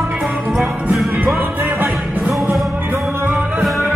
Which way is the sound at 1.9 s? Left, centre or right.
Centre.